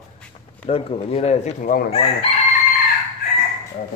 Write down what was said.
Đơn cử như đây là chiếc thùng ong này các anh này.